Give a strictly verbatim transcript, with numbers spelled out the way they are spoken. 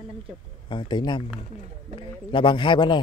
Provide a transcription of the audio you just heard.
Năm chục. À, tỷ năm. Là bằng hai bên này.